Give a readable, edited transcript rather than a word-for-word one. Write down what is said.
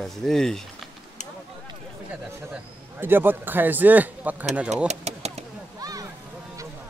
Ase dei. Etia bhat khai ase, bhat khai na jabo.